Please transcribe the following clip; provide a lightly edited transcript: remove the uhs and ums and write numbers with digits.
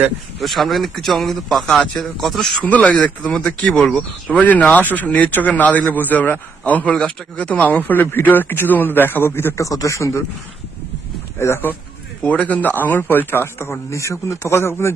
তো সামনে কিন্তু কিছু অঙ্গ কিন্তু পাকা আছে, কতটা সুন্দর লাগছে দেখতে, তোমাদের কি বলবো। তোমরা যদি না আসো, নিজের চোখে না দেখলে বুঝতে পারবে না। আঙুর ফল গাছটাকে তোমার আঙুর ফলের ভিডিও কিছু তোমাদের দেখাবো, ভিতরটা কতটা সুন্দর। এই দেখো পুরোটা কিন্তু আঙুর ফল চাষ। তখন নিচে কিন্তু থোকা থোকা কিন্তু।